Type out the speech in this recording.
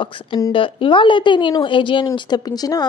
and ఇవాళ అయితే నేను అజియో నుంచి తెప్పించిన